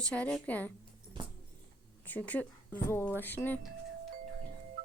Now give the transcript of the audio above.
Çare yok yani. Çünkü zorlaşını.